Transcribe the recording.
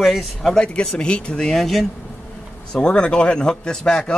Anyways, I would like to get some heat to the engine, so we're going to go ahead and hook this back up.